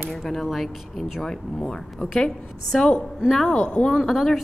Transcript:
And you're gonna like enjoy more. Okay, so now another